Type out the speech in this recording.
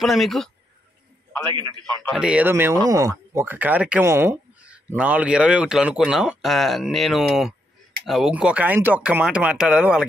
చెప్పనా మీకు? అలాగేనండి స్వామి. అంటే ఏదో మేము ఒక కార్యక్రమం 4:21 అనుకున్నాం. నేను ఇంకొక ఆయనతో ఒక్క మాట మాట్లాడాలి వాళ్ళకి.